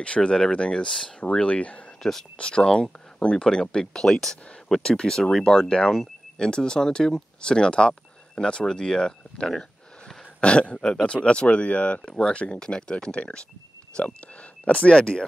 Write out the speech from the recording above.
Make sure that everything is really just strong. We're gonna be putting a big plate with two pieces of rebar down into the sonotube, sitting on top, and that's where the, down here, that's where the, we're actually gonna connect the containers. So that's the idea.